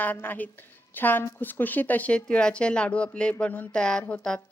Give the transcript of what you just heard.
नाहीत. छान खुसखुशीत असे तिळाचे लाडू आपले बनवून तयार होतात.